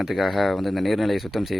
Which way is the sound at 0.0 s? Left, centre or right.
Centre.